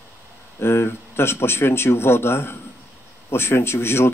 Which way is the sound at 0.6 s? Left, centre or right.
Left.